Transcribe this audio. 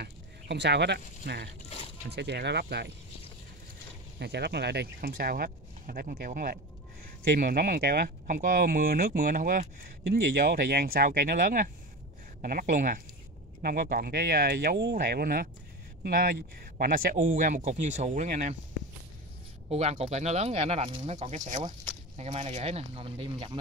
Không sao hết á. Nè, mình sẽ chè nó lắp lại. Nè, chè lắp nó lại đi, không sao hết. Mình lấy băng keo quấn lại. Khi mà mình đóng băng keo á, không có mưa nước mưa nó không có dính gì vô, thời gian sau cây nó lớn á là nó mất luôn à, nó không có còn cái dấu thẹo nữa. Và nó sẽ u ra một cục như xù đó nha anh em. U ra một cục lại nó lớn ra, nó lành, nó còn cái sẹo á. Này cái mai này rễ nè, rồi mình đi mình dặm.